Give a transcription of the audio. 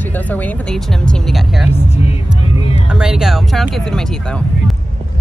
So we're waiting for the H&M team to get here. I'm ready to go. I'm trying not to get food in my teeth though.